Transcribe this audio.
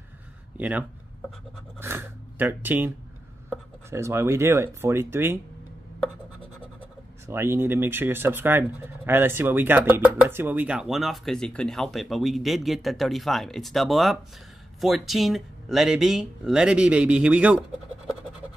You know? 13. Says why we do it. 43. So why you need to make sure you're subscribed. All right, let's see what we got, baby. Let's see what we got. One off because they couldn't help it, but we did get the 35. It's double up. 14. Let it be. Let it be, baby. Here we go.